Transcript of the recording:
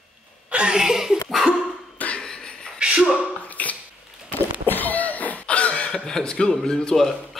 Han skyder mig lige nu, tror jeg.